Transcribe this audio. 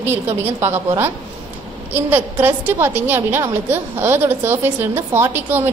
எப்படி இருக்குது அப்படிங்கிறது பார்க்க போகிறோம். இந்த கிரஸ்ட் பார்த்தீங்க அப்படின்னா நம்மளுக்கு ஏர்த்தோட சர்ஃபேஸ்லேருந்து 40 கிலோமீட்டர்.